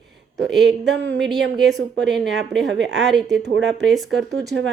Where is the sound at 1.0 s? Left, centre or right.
Right.